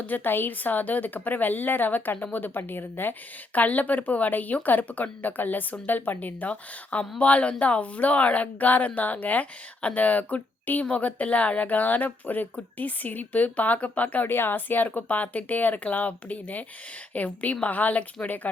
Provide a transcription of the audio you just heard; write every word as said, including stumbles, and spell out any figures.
கொஞ்சம் தயிர் சாதம், அதுக்கப்புறம் வெள்ளை ரவை கண்ணமுது பண்ணியிருந்தேன். கடலப்பருப்பு வடையும், கருப்பு கொண்ட கடல சுண்டல் பண்ணியிருந்தோம். அம்பாள் வந்து அவ்வளோ அழகாக இருந்தாங்க. அந்த குட்டி முகத்தில் அழகான ஒரு குட்டி சிரிப்பு, பார்க்க பார்க்க அப்படியே ஆசையாக இருக்கும், பார்த்துட்டே இருக்கலாம் அப்படின்னு. எப்படி மகாலட்சுமியுடைய.